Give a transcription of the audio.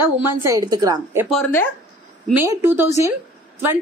உமன்ஸை எடுத்துக்கிறாங்க. எப்போ இருந்து? மே 2020.